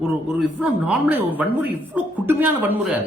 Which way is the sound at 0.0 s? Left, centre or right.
Centre.